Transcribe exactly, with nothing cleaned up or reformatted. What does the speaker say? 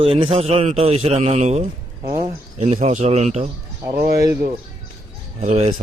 ఎన్ని సంవత్సరాలు ఉంటావు ఈశ్వరన్న నువ్వు? ఆ? ఎన్ని సంవత్సరాలు ఉంటావు? అరవై ఐదు. అరవై.